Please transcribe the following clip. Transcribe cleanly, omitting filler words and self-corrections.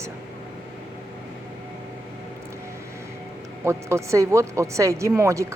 Оцей Ді Модіка.